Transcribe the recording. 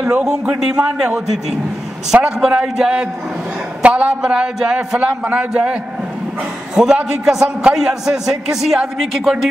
लोगों की डिमांडें होती थी, सड़क बनाई जाए, तालाब बनाया जाए, फलां बनाया जाए। खुदा की कसम कई अरसे से किसी आदमी की कोई।